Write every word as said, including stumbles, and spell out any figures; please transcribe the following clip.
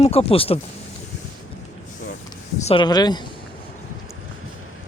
Ну, капуста сорок гривень.